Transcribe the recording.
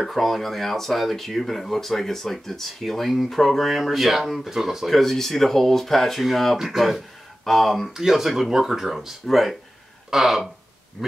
Crawling on the outside of the cube, and it looks like it's like its healing program or something. That's what it looks like. Because you see the holes patching up, but yeah, it's like worker drones. Right.